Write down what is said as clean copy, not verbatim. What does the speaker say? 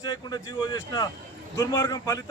చేయకుండా జీవో చేసిన దుర్మార్గం ఫలితం.